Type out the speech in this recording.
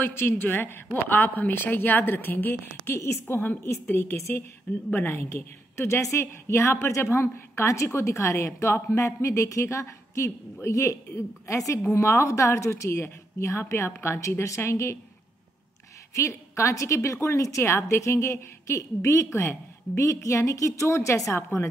चिन्ह जो है वो आप हमेशा याद रखेंगे कि इसको हम इस तरीके से बनाएंगे। तो जैसे यहाँ पर जब हम कांची को दिखा रहे हैं तो आप मैप में देखिएगा कि ये ऐसे घुमावदार जो चीज़ है यहाँ पे आप कांची दर्शाएंगे। फिर कांची के बिल्कुल नीचे आप देखेंगे कि बीक है, बीक यानी कि चोंच जैसा आपको नजर।